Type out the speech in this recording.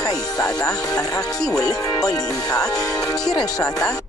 Caisata, rachiul, pălinca, cireșata.